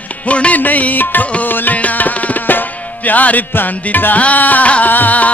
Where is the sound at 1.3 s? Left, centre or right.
Left.